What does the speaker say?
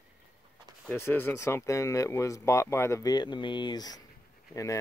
This isn't something that was bought by the Vietnamese and then